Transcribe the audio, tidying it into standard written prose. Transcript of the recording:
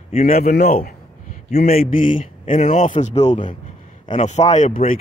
You never know. You may be in an office building and a fire break.